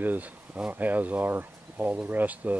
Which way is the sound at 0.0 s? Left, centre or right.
Right.